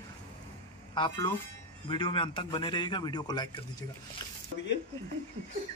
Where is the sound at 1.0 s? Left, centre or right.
Centre.